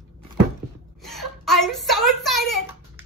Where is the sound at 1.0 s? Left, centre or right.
Centre.